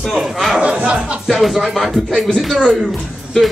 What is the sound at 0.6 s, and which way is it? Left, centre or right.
Speech, right.